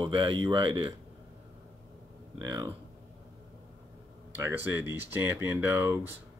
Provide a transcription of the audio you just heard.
Value right there. Now, like I said, these champion dogs.